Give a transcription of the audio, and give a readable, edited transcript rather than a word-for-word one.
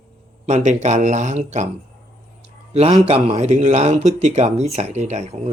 มันเป็นการล้างกรรม ล้างกรรมหมายถึงล้างพฤติกรรมนิสัยใดๆของ